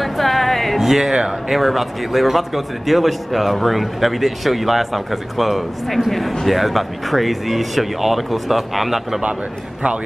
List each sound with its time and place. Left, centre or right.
0.0 s music: centre
0.7 s a man's voice: centre